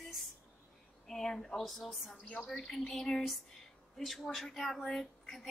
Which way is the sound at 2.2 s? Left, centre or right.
Left.